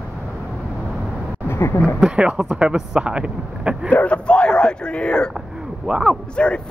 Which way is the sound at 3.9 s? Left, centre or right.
Left.